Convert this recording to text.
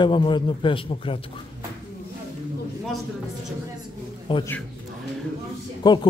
Pevamo jednu pesmu kratku. Možete li da sačekate sekundu? Hoću. Koliko?